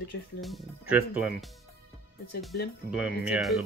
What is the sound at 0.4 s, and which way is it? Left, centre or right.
Speech, centre.